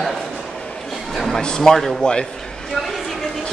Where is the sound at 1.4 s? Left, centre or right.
Centre.